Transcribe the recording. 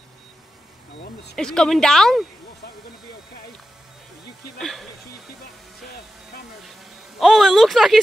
It's going down. Looks like we're going to be okay. You keep that, make sure you keep that camera. Oh, it looks like it's